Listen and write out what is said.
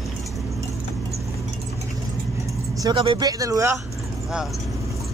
Saya makan bebek dulu ya. Ha.